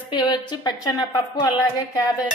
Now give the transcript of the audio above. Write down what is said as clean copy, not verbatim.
Recipe వచ్చి పచ్చెనపప్పు అలాగే cabbage.